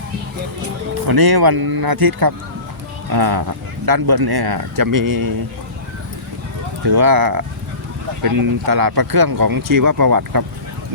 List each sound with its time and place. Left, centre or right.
1.0 s speech: right
6.8 s speech: right